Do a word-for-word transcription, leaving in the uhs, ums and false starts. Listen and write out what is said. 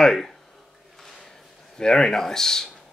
Very nice.